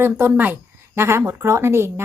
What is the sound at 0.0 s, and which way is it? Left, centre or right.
A woman's voice, right.